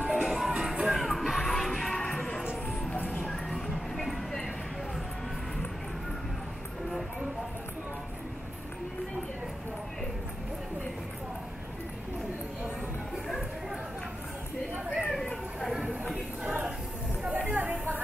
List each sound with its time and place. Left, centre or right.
0.1 s music: centre
0.8 s music: centre
3.6 s music: centre
17.3 s a sound: right